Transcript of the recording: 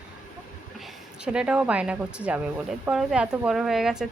ছেলেটাও বায়না করছে যাবে বলে। পরে তো এত বড় হয়ে গেছে।